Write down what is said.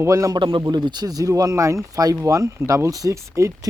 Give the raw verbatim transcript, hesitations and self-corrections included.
Mobile নাম্বারটা আমরা বলে দিচ্ছি zero one nine five one double six eight.